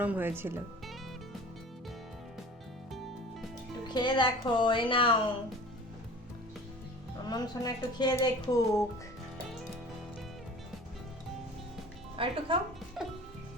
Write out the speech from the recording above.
হয়েছিল। একটু খেয়ে দেখো, এই নাও। মাম্মাম সোনা একটু খেয়ে দেখুক। আর একটু খাও।